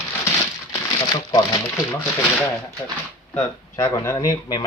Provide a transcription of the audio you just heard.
ครับต้องก่อน6 โมงครึ่งเนาะจะเป็นไม่ได้ฮะถ้าช้ากว่านั้นอันนี้ใหม่